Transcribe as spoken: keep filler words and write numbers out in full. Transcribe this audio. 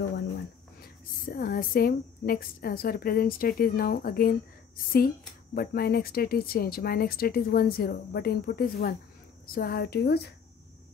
One one. Uh, same next, uh, sorry, present state is now again C, but my next state is changed. My next state is one zero, but input is one, so I have to use.